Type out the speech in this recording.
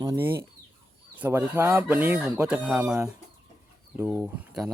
วันนี้ สวัสดีครับ วันนี้ผมก็จะพามา ดูการ